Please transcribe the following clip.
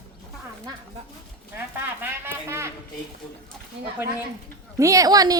เขาอาบน้ำบ่ มาป้า มา มาป้า นี่ไอ้อ้วนนี่